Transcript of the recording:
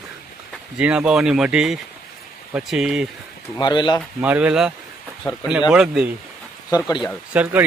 ઝીણા બાવાની મઢી, પછી મારવેલા, મારવેલા અને સરકડિયા. બોળકદેવી. સરકડિયા આવે. સરકડી.